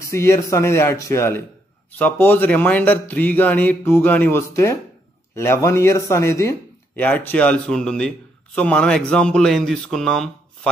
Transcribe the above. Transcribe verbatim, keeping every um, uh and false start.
Six years అనేది add చేయాలి. Suppose reminder three కానీ టూ కానీ వస్తే లెవెన్ ఇయర్స్ అనేది యాడ్ చేయాల్సి ఉంటుంది. సో మనం ఎగ్జాంపుల్లో ఏం తీసుకున్నాం?